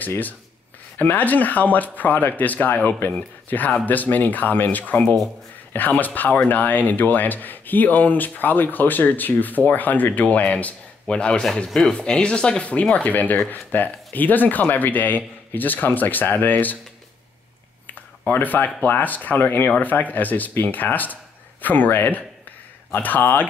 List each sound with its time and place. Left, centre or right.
0.9 s speech: left
18.2 s speech: left